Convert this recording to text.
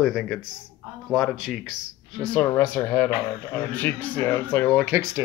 Think it's a lot of cheeks. She just sort of rests her head on her cheeks. Yeah, it's like a little kickstand.